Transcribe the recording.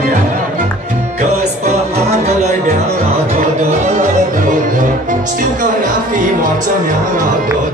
Mea, că-s pe hartă bea, do, do, do, do. Știu că n-a fi moartea mea, do.